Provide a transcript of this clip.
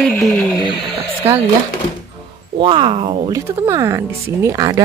Widih, mantap sekali ya. Wow, lihat teman-teman, di sini ada